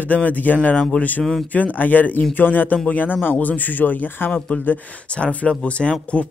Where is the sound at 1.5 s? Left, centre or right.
Left.